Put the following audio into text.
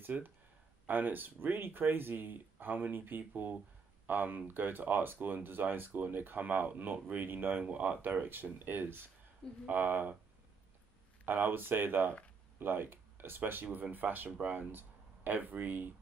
And it's really crazy how many people go to art school and design school and they come out not really knowing what art direction is. And I would say that, like, especially within fashion brands, every